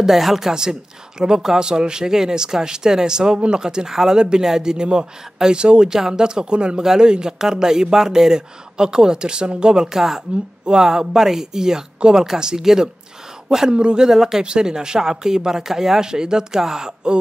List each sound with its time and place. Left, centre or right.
0.0 s speech: centre
0.5 s speech: right
5.9 s speech: centre
7.3 s a woman's voice: centre
9.8 s speech: centre
13.7 s speech: right
14.1 s speech: centre
14.4 s speech: right